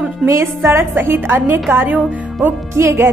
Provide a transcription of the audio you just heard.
में सड़क सहित अन्य कार्यों किए गए।